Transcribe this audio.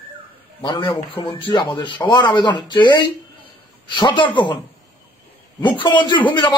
মাননীয় মুখ্যমন্ত্রী, আমাদের সবার আবেদন হচ্ছে এই, সতর্ক হন। মুখ্যমন্ত্রীর ভূমিকা।